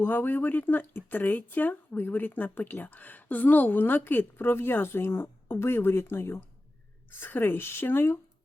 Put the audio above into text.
Виворітна і третя виворітна петля. Знову накид пров'язуємо виворітною схрещеною.